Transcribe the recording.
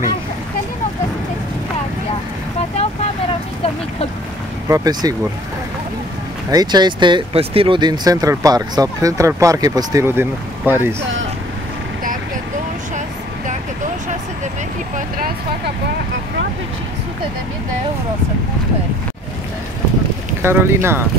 Călin a găsit explicația. Poate au camera mică, mică. Aproape sigur. Aici este pe stilul din Central Park sau Central Park e pe stilul din Paris. Dacă 26 de metri pătrați fac aproape 500.000 de euro să cumperi. Carolina.